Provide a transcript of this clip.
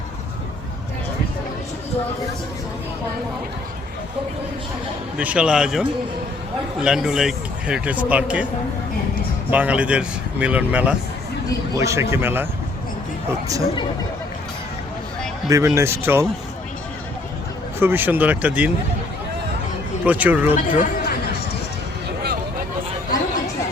বিশাল আয়োজন land lake heritage পার্কে, বাঙালিদের মিলন মেলা, বৈশাখী মেলা হচ্ছে। বিভিন্ন স্টল, খুবই সুন্দর একটা দিন, প্রচুর রৌদ্র।